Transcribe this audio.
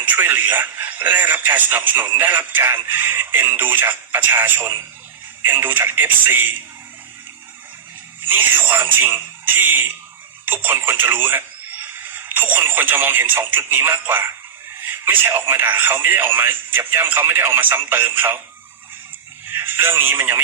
ช่วยเหลือ และได้รับการสนับสนุนได้รับการเอ็นดูจากประชาชน เอ็นดูจาก FC นี่คือความจริงที่ทุกคนควรจะรู้ฮะ ทุกคนควรจะมองเห็นสองจุดนี้มากกว่า ไม่ใช่ออกมาด่าเขาไม่ได้ออกมาเหยียบย่ำเขาไม่ได้ออกมาซ้ำเติมเขา เรื่องนี้มันยังไม่